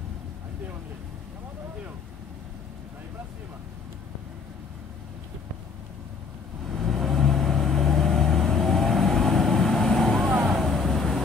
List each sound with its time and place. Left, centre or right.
6.7 s vehicle: centre